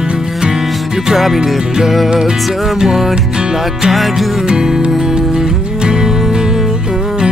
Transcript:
You probably never loved someone like I do.